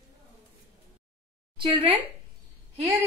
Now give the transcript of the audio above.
Children, here